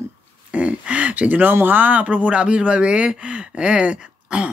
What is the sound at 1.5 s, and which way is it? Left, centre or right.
Speech, right.